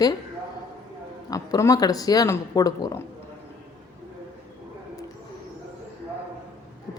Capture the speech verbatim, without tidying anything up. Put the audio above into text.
அப்புறமா கடைசியாக நம்ம போட போகிறோம்.